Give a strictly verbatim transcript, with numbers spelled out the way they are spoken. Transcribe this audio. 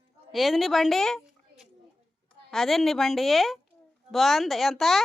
ఏది నీ బండి? అదే నీ బండి బాగుంది. ఎంత?